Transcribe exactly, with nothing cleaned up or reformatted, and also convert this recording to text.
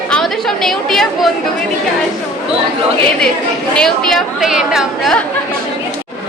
আমাদের সব নেউটিয়া বন্ধু, এদিকে আসো। এই যে নেউটিয়া ফ্রেন্ড আমরা।